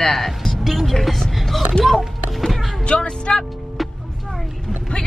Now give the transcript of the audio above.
That. It's dangerous. Whoa! Jonah, stop! I'm sorry. Put